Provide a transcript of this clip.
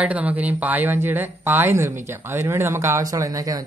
ആയിട്ട് നമുക്കിനി പായ് വഞ്ചിയുടെ പായ് നിർമ്മിക്കാം. അതിനുവേണ്ടി നമുക്ക് ആവശ്യമുള്ള എന്നൊക്കെയാണെന്ന്.